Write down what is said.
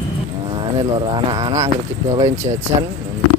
Nah, ini lur, anak-anak ngerti dibawain jajan.